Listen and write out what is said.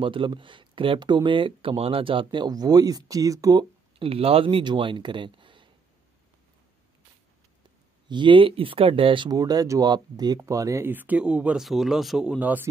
मतलब क्रिप्टो में कमाना चाहते हैं, वो इस चीज़ को लाजमी ज्वाइन करें। ये इसका डैशबोर्ड है जो आप देख पा रहे हैं। इसके ऊपर 1679